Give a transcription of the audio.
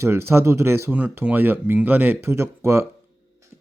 사도들의 손을 통하여 민간의 표적과.